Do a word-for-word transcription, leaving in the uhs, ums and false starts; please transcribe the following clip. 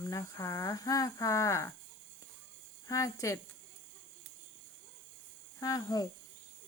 นะคะห้าค่ะ ห้าเจ็ด ห้าหก